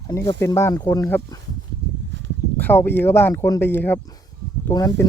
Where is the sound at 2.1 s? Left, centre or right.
Right.